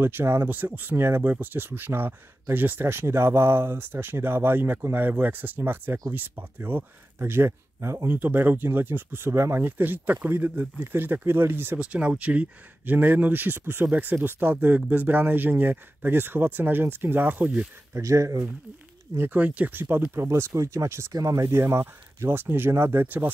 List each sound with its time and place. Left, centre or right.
0.0 s speech: right
0.9 s speech: right
8.1 s speech: right
9.6 s speech: right
11.8 s speech: centre
18.0 s speech: right
19.3 s speech: right
20.2 s speech: right
21.1 s speech: right
23.0 s speech: right